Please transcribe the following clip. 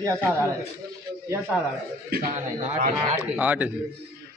8.